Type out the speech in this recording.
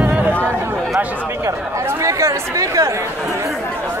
ماشي speaker. Speaker, speaker.